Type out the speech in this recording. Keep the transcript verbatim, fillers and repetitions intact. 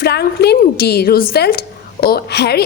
Franklin D Roosevelt O Harry.